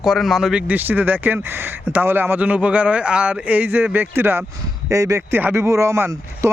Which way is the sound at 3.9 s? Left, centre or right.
Right.